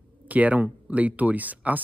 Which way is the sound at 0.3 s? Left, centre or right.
Right.